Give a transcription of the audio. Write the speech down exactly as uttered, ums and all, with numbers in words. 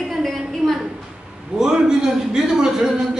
Dengan iman. 뭘 믿은지 믿음으로 들었는데.